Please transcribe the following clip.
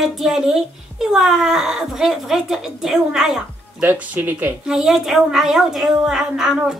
ديالي. ايوا بغيت تدعيو معايا. داكشي اللي كاين. هيا دعيو معايا ودعيو مع نور.